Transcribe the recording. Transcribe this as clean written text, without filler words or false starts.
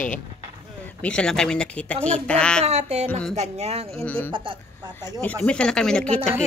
Minsan lang kami nakita-kita. Pag nag-vlog ka ate, ganyan, hindi patayo. Minsan lang kami nakita.